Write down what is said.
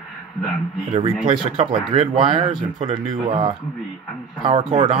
Had to replace a couple of grid wires and put a new power cord on.